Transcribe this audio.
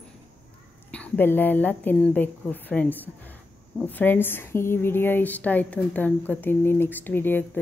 ಬೆಲ್ಲ ಎಲ್ಲ ತಿನ್ನಬೇಕು ಫ್ರೆಂಡ್ಸ್. ಈ ವಿಡಿಯೋ ಇಷ್ಟ ಆಯಿತು ಅಂತ ಅನ್ಕೋತೀನಿ. Next video.